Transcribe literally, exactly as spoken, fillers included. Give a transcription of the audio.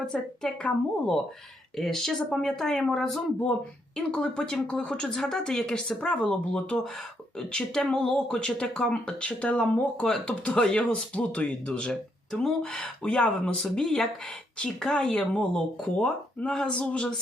Оце текамоло ще запам'ятаємо разом, бо інколи потім, коли хочуть згадати, яке ж це правило було, то чи те молоко, чи те кам, чи те ламоко, тобто його сплутують дуже. Тому уявимо собі, як тікає молоко на газу вже.